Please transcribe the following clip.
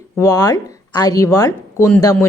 വാൾ, അരിവാൾ, കുന്തമുന.